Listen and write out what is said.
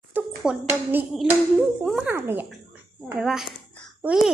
ทุกคนตอนนี้เราง่วงมากเลยอะแบบว่าอุ้ย